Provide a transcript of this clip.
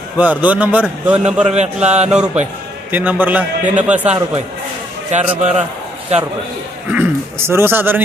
बर, 2 number? 2 number भेटला 9 रुपये. 3 नंबरला? 3 नंबर 6 रुपये, 4 नंबर 4 रुपये. सर्वसाधारण.